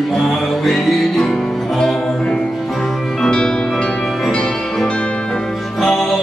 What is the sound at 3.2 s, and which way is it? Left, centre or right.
Music, centre.